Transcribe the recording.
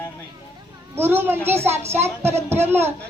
गुरु म्हणजे साक्षात परब्रह्म.